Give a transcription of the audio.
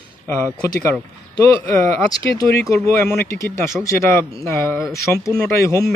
ক্ষতিকারক। তো আজকে তৈরি করব এমন একটি কীটনাশক যেটা সম্পূর্ণটাই হোম।